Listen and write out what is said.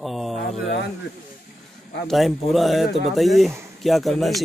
और टाइम पूरा है, तो बताइए क्या करना चाहिए।